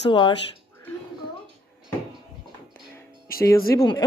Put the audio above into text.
Var. İşte yazıyı bulmuş.